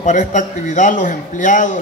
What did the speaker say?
Para esta actividad, los empleados.